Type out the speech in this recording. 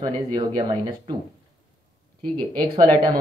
1 is ये हो गया -2, ठीक है। एक्स वाला टर्म।